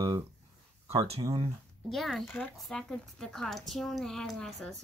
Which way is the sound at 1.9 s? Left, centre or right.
Centre.